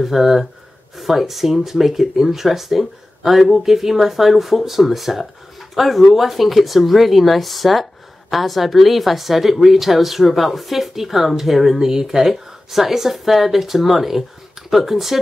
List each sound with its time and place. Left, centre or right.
0.0 s a woman's voice: centre